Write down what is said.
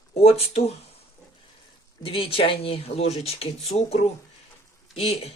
Оцту, 2 чайні ложечки цукру і